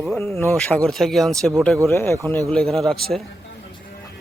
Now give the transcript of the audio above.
সাগর থেকে আনছে বোটে করে, এখন এগুলো এখানে রাখছে।